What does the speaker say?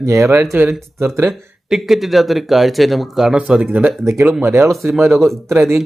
ഞായറാഴ്ച വരെ ചിത്രത്തിന് ടിക്കറ്റ് ഇല്ലാത്തൊരു കാഴ്ച നമുക്ക് കാണാൻ സാധിക്കുന്നുണ്ട്. എന്തൊക്കെയാണ് മലയാള സിനിമാ ലോകം ഇത്രയധികം.